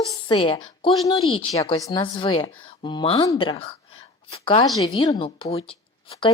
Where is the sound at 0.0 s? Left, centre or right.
Centre.